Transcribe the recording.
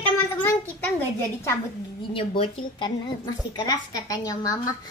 Teman-teman, kita nggak jadi cabut giginya bocil karena masih keras katanya mama.